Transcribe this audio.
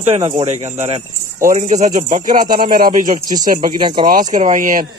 नकोड़े के अंदर है। और इनके साथ जो बकरा था ना मेरा अभी, जो जिससे बकरियां क्रॉस करवाई हैं।